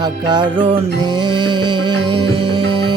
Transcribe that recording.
কারণে।